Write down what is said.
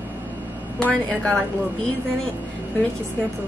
one, and it got like little beads in it to make your skin feel